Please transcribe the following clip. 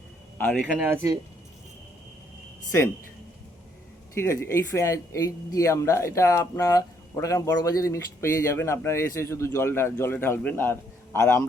আর এখানে আছে সেন্ট, ঠিক আছে। এই দিয়ে আমরা এটা আপনার ওটা বড় বাজারে মিক্সড পেয়ে যাবেন, আপনারা এসে শুধু জলে ঢালবেন। আর আমরা।